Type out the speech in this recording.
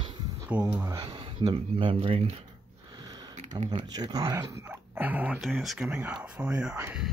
Pull the membrane. I'm gonna check on it. One more thing is coming off. Oh yeah.